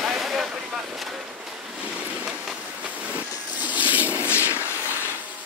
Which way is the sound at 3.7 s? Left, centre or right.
Right.